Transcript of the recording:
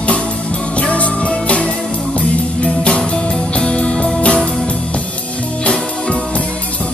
Just one memory.